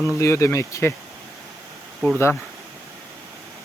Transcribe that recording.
Kullanılıyor demek ki buradan.